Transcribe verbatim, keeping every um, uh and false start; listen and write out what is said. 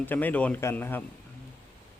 จะไม่โดนกันนะครับ